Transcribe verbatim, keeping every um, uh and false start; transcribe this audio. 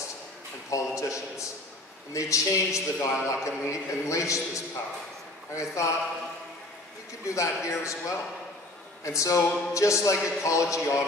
And politicians. And they changed the dialogue and they unleashed this power. And I thought, we could do that here as well. And so, just like Ecology Ottawa,